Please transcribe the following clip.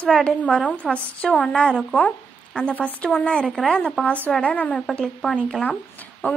பாஸ்வேர்டுன்னு வரும். ஃபஸ்ட்டு ஒன்றா இருக்கும். அந்த ஃபஸ்ட்டு ஒன்றா இருக்கிற அந்த பாஸ்வேர்டை நம்ம இப்போ கிளிக் பண்ணிக்கலாம்.